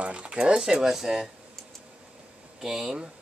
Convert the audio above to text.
Because it was a game.